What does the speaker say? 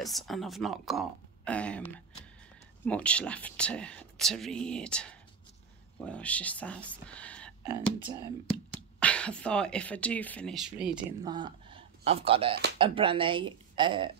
And I've not got much left to read, well, she says. And I thought if I do finish reading that, I've got a Brenny.